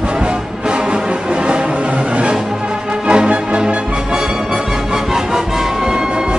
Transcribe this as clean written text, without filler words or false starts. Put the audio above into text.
(no speech)